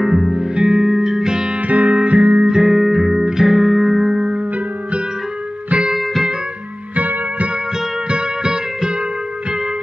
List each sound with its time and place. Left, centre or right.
0.0 s music: centre
1.7 s music: right
2.4 s music: centre
7.0 s music: right
8.1 s music: right